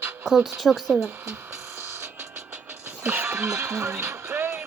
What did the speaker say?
Colt'u çok seviyorum. Seçtim bakalım.